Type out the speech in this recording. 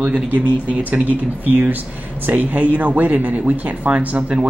Really going to give me anything. It's going to get confused, say, hey, you know, wait a minute, we can't find something.